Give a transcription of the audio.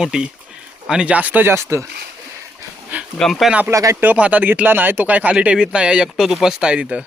मोठी आणि जास्त जास्त. गंप्यान आपला काय टप हातात घेतला नाही, तो काय खाली ठेवीत नाही, एकटोच उपसताय तिथं.